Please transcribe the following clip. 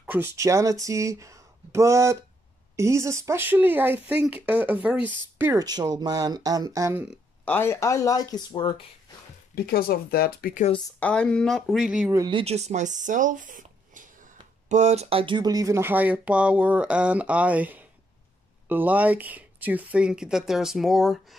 Christianity, but he's especially, I think, a very spiritual man, and I like his work because of that, because I'm not really religious myself, but I do believe in a higher power, and I like to think that there's more.